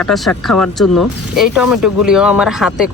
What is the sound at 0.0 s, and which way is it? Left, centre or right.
Speech, centre.